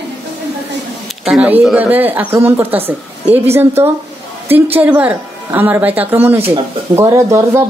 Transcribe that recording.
তারা এইভাবে আক্রমণ করতেছে। এই পর্যন্ত 3-4 বার আমার বাড়িতে আক্রমণ হয়েছে, ঘরে দরজা।